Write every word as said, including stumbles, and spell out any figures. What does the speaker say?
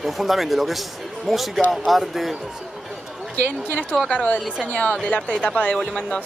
Conjuntamente lo que es música, arte. ¿Quién, quién estuvo a cargo del diseño del arte de tapa de volumen dos?